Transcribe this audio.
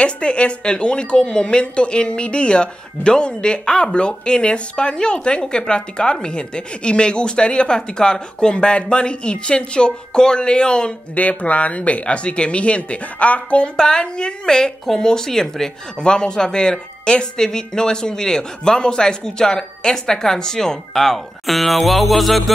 Este es el único momento en mi día donde hablo en español. Tengo que practicar, mi gente. Y me gustaría practicar con Bad Bunny y Chencho Corleone de Plan B. Así que, mi gente, acompáñenme como siempre. Vamos a ver este video, no es un video. Vamos a escuchar esta canción ahora. En la guagua se.